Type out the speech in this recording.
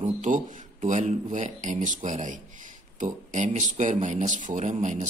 तो 12 है m square आई, तो m square minus 4m minus।